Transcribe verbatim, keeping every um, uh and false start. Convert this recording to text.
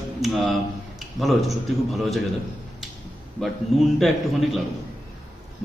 ভালো হয়েছে, সত্যি খুব ভালো হয়েছে খেতে, বাট নুনটা একটুখানি লাগলো।